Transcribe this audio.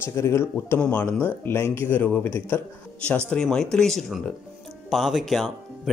പച്ചക്കറികൾ ഉത്തമമാണെന്ന് ലൈംഗിക രോഗ വിദഗ്ധർ ശാസ്ത്രീയമായി തെളിയിച്ചിട്ടുണ്ട്. പാവയ്ക്ക,